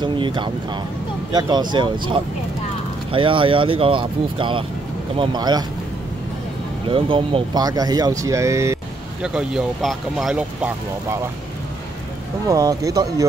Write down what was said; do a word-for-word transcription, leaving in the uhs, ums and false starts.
終於減價，一個四毫七。係啊係啊，呢個 approve 價啦，咁啊買啦，兩個五毫八嘅，豈有此理！一個二毫八，咁買碌白蘿蔔啦。咁啊幾得意。